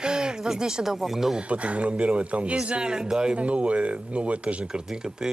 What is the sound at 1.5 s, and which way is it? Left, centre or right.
A man's voice, right.